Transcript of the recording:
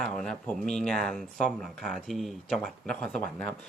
นะครับผมมีงานซ่อมหลังคาที่จังหวัดนครสวรรค์นะครับ